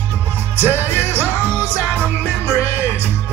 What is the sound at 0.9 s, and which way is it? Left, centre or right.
Music, right.